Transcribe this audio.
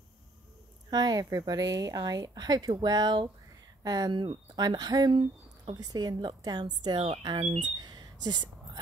Hi everybody, I hope you're well. I'm at home, obviously in lockdown still, and just